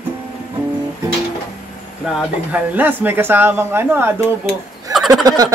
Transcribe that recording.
Grabing halnas, may kasamang ano, adobo.